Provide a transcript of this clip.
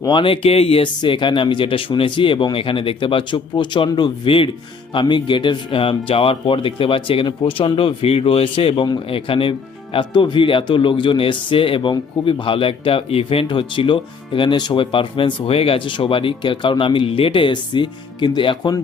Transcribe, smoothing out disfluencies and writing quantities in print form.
অনেকেই এসছে এখানে, আমি যেটা শুনেছি। এবং এখানে দেখতে পাচ্ছ প্রচণ্ড ভিড়। আমি গেটের যাওয়ার পর দেখতে পাচ্ছি এখানে প্রচণ্ড ভিড় রয়েছে এবং এখানে এত ভিড়, এত লোকজন এসছে এবং খুবই ভালো একটা ইভেন্ট হচ্ছিল। এখানে সবাই পারফরমেন্স হয়ে গেছে সবারই, কারণ আমি লেটে এসেছি, কিন্তু এখন।